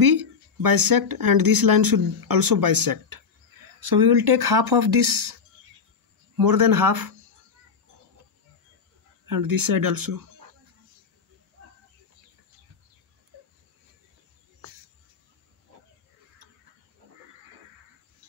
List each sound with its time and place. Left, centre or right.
0.0 s speech: right
6.3 s speech: right
9.2 s speech: right